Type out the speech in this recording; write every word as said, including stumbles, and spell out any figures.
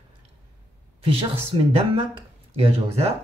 في شخص من دمك يا جوزاء.